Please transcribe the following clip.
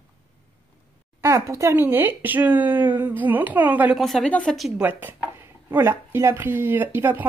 Ah, pour terminer, je vous montre, on va le conserver dans sa petite boîte. Voilà, il va prendre.